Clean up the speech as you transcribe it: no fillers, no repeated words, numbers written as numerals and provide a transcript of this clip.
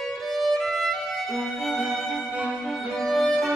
(no speech)